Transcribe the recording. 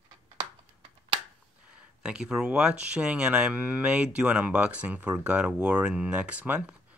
Thank you for watching, and I may do an unboxing for God of War next month.